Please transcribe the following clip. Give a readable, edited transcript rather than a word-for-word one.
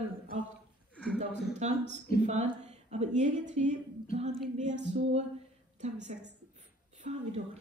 Auch sind auch zum Tanz gefahren, aber irgendwie waren wir mehr so, da haben wir gesagt, fahren wir doch.